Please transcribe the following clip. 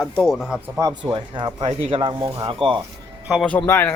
อันโต้นะครับ สภาพสวยนะครับ ใครที่กำลังมองหาก็เข้ามาชมได้นะ